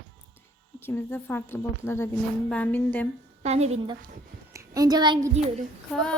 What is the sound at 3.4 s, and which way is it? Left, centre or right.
Speech, right.